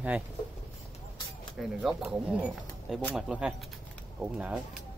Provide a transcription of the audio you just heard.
Hai. Cây này gốc khủng luôn. Thấy bốn mặt luôn ha. Củ nở.